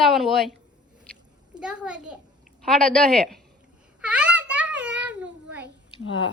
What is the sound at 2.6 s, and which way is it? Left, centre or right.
Speech, centre.